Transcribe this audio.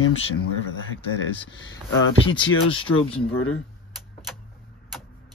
Amshin, whatever the heck that is. PTO strobes inverter.